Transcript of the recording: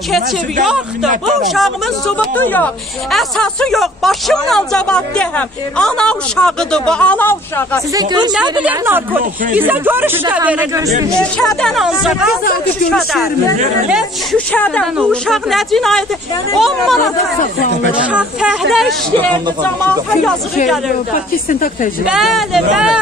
Keçib yoxdur. Bu uşağımın sübutu yox, əsası yox. Başımla cavabdehəm. Ana uşağıdır bu, ana uşağı. Bu nə bilir narkotik? Bizə görüş də verir. Şüşədən ancaq, ancaq şüşədən. Heç şüşədən bu uşaq nə cinayəti? 10 manata uşaq fəhlə işləyirdi, camaata yazığı gəlirdi. Bakı İstintaq Təcrübə. Bəli, bəli.